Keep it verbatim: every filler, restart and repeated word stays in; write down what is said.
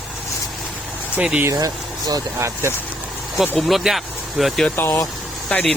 ไม่ดีนะฮะก็จะอาจจะ ควบคุมรถยากเผื่อเจอตอใต้ดิน